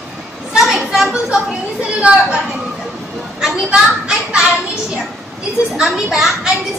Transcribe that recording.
Some examples of unicellular organisms: amoeba and paramecium. This is amoeba and this